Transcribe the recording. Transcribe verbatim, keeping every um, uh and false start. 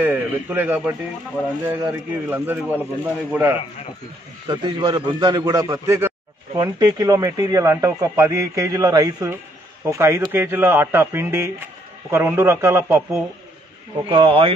వ్యక్తులే కాబట్టి వారి అంజయ్య గారికి, వీళ్ళందరికీ, వాళ్ళ బృందానికి కూడా, సతీష్ వారి బృందానికి కూడా ప్రత్యేక twenty kilo material అంటే ఒక పది కేజీల రైస్, ఒక ఐదు కేజీల అట్ట పిండి, ఒక రెండు రకాల పప్పు, ఒక ఆయిల్.